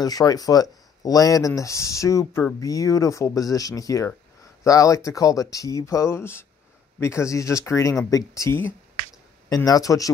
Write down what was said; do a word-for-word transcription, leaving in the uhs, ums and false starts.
His right foot, land in this super beautiful position here that I like to call the T pose, because he's just creating a big T, and that's what you